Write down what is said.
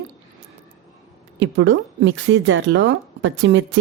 ఇప్పుడు మిక్సీ జార్లో పచ్చిమిర్చి,